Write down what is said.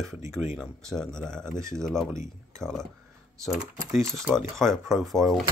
Definitely green, I'm certain of that, and this is a lovely colour. So these are slightly higher profile.